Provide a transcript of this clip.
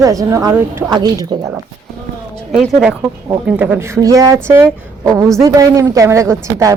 তার জন্য আরও একটু আগেই ঢুকে গেলাম। এই তো দেখো, ও কিন্তু এখন শুয়ে আছে, ও বুঝতেই পারেনি আমি ক্যামেরা করছি। তার।